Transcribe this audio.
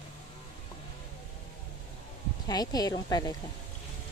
ใช้เทลงไปเลยค่ะ